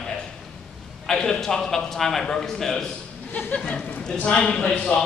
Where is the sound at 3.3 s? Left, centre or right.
Left.